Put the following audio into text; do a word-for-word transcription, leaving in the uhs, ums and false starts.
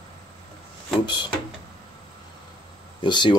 Oops. You'll see.